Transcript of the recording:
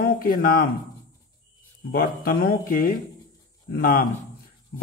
के नाम, बर्तनों के नाम।